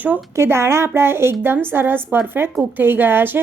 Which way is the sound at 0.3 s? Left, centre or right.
Right.